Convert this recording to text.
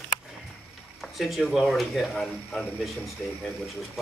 Since you've already hit on the mission statement, which was